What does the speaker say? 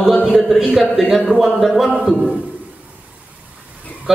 Allah tidak terikat dengan ruang dan waktu.